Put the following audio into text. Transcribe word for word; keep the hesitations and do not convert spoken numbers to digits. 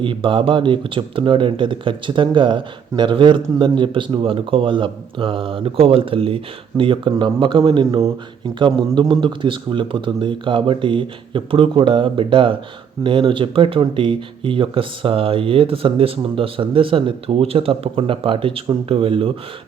ఈ బాబా నీకు చెప్తున్నాడంటే అది ఖచ్చితంగా నెరవేరుతుందని చెప్పేసి నువ్వు అనుకోవాలి అనుకోవాలి తల్లి. నీ యొక్క నమ్మకమే నిన్ను ఇంకా ముందు ముందుకు తీసుకువెళ్ళిపోతుంది. కాబట్టి ఎప్పుడూ కూడా బిడ్డ, నేను చెప్పేటువంటి ఈ యొక్క స ఏదైతే సందేశం ఉందో ఆ సందేశాన్ని తూచ తప్పకుండా పాటించుకుంటూ వెళ్ళు.